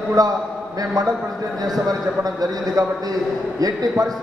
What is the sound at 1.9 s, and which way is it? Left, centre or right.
A man's voice, right.